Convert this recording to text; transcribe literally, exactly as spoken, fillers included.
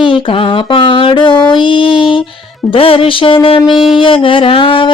కాపాడోయి, దర్శనమీయగరావ.